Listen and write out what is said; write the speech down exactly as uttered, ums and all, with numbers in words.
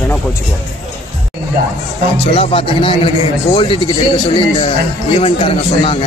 கோச்சிக்குவோம். ஆக்சுவலாக பார்த்தீங்கன்னா எங்களுக்கு கோல்டு டிக்கெட் எடுக்க சொல்லி இந்த ஈவெண்ட்காரங்க சொன்னாங்க.